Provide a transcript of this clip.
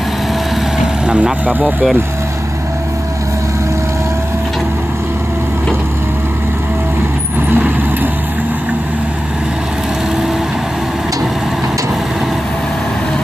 น้ำหนักก็บ่เกิน